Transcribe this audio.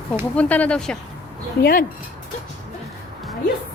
Oh, pupunta na daw siya. Yan. Ayos.